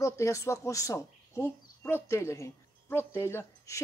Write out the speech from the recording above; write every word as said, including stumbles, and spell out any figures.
Proteja a sua construção com protelha, gente. Protelha.